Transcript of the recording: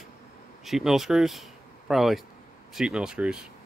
Sheet metal screws? Probably sheet metal screws.